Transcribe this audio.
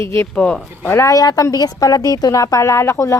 Sige po. Wala yatang bigas pala dito. Napaalala ko lang.